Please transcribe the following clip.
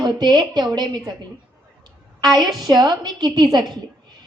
होते तेवढे मी जगले. आयुष्य मी किती जगले.